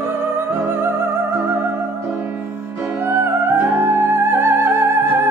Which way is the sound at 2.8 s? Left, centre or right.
Right.